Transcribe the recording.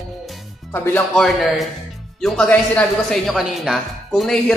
Kabilang corner, yung kagaya sinabi ko sa inyo kanina, kung nahihirapan